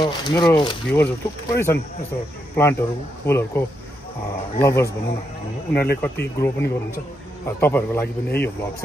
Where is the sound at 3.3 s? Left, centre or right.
Centre.